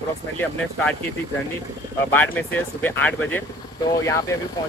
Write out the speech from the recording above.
Approximately हमने start की थी जर्नी बाड़मेर से सुबह 8 बजे। तो यहाँ पे अभी पहुँचे।